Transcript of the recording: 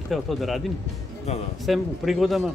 Hteo to da radim. Da. Sem u prigodama.